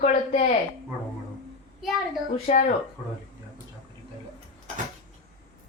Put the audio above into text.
ಕೊಳ್ಳುತ್ತೆ. ಮಾಡು ಮಾಡು. ಯಾರ್ದು? ಹುಷಾರು. ಕೊಡೋರಿ, ಯಾಕೋ ಚಾಕು ಕರೀತಾ ಇಲ್ಲ.